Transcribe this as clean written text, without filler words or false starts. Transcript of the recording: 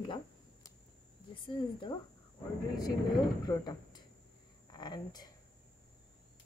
This is the original product and.